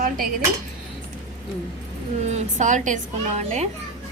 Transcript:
Salt ఎగిరి salt వేసుకున్నామండి.